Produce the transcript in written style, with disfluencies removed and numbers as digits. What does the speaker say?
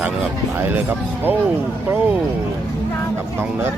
ทางครับไปเลยครับโก้โก้ กับน้องเนิร์ด